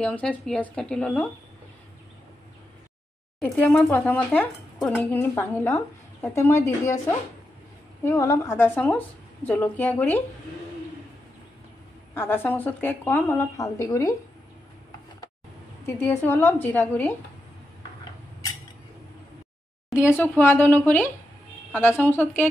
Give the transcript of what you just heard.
Medium size পিঁয়াজ কাটি ল'লোঁ। এতিয়া মই প্ৰথমতে কণীখিনি ভাঙি ল'ম। ইয়াতে মই দি দি আছোঁ এই অলপ আধা চামুচ জলকীয়া গুড়ি, আধা চামুচতকৈ কম অলপ হালধি গুড়ি, দি দি আছোঁ অলপ জিৰা গুড়ি, দি আছোঁ সোৱাদ অনুসৰি আধা চামুচতকৈ।